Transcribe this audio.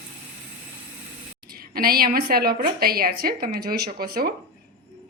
અને અહીંયા મસાલો આપણો તૈયાર છે, તમે જોઈ શકો છો.